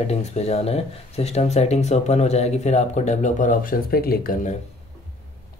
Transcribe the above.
Settings पे जाना है। System settings open हो जाएगी, फिर आपको डेवलपर ऑप्शंस पे क्लिक करना है।